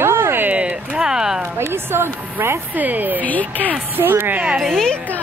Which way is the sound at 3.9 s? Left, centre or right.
Right.